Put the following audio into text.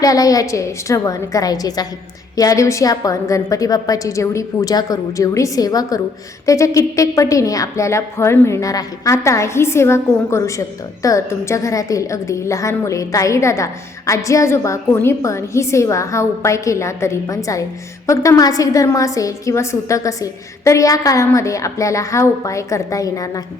आपल्याला याचे श्रवण करायचेच आहे. या दिवशी आपण गणपती बाप्पाची जेवढी पूजा करू, जेवढी सेवा करू, त्याच्या कित्येक पटीने आपल्याला फळ मिळणार आहे. आता ही सेवा कोण करू शकतं? तर तुमच्या घरातील अगदी लहान मुले, ताई, दादा, आजी, आजोबा कोणी पण ही सेवा, हा उपाय केला तरी पण चालेल. फक्त मासिक धर्म असेल किंवा सूतक असेल तर या काळामध्ये आपल्याला हा उपाय करता येणार नाही.